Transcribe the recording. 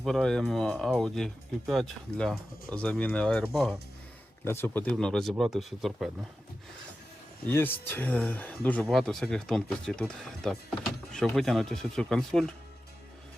Збираємо Audi Q5 для заміни аербага. Для цього потрібно розібрати всю торпеду. Є дуже багато всяких тонкостей тут. Так, щоб витягнути ось цю консоль,